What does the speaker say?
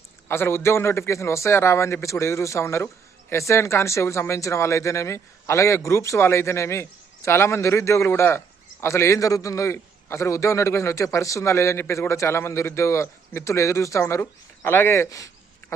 అసలు ఉద్యోగ నోటిఫికేషన్లు వస్తాయా రావా అని చెప్పేసి కూడా ఎదురు చూస్తూ ఉన్నారు. SI and constable సంబంధించిన వాళ్ళు అయితేనేమి, అలాగే గ్రూప్స్ వాళ్ళు అయితేనేమి, చాలామంది నిరుద్యోగులు కూడా అసలు ఏం జరుగుతుందో, అసలు ఉద్యోగ నోటిఫికేషన్ వచ్చే పరిస్థితి ఉందా లేదని చెప్పేసి కూడా చాలామంది నిరుద్యోగ మిత్రులు ఎదురు చూస్తూ ఉన్నారు. అలాగే.